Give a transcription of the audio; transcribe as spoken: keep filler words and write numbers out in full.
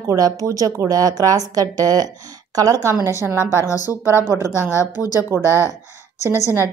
கூட பூஜை கூட கிராஸ் கட்டு கலர் காம்பினேஷன்லாம் பாருங்கள், சூப்பராக போட்டிருக்காங்க. பூஜை கூட சின்ன சின்ன.